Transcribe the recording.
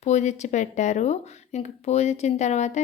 పూజించి పెట్టారు. ఇంక పూజించిన తర్వాత.